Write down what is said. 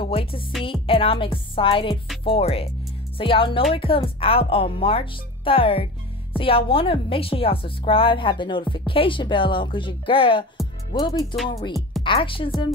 Wait to see, and I'm excited for it. So y'all know it comes out on March 3rd. So y'all want to make sure y'all subscribe, have the notification bell on, because your girl will be doing reactions and